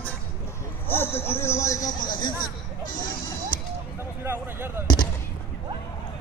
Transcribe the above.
Este corrido va dedicado por la gente. Estamos a una yarda.